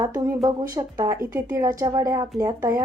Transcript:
तुम्ही बघू शकता, इथे तिळाच्या वड्या आपल्या तयार.